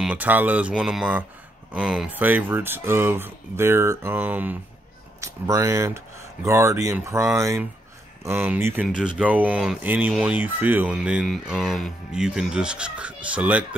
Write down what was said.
Motala is one of my favorites of their brand. Guardian Prime. You can just go on anyone you feel, and then you can just select